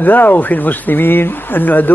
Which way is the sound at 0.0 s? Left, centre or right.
Left.